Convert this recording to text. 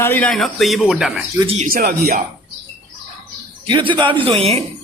လေးတိုင်းနော်သေရေးဖို့တက်မယ်ကြည့်ကြည့်တစ်ချက်လောက်ကြည့်ရအောင်။ဒီလိုဖြစ်သွားပြီဆိုရင်။